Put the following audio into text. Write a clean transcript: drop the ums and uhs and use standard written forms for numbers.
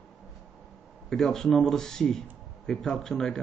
ଏଠି option number C, refraction right.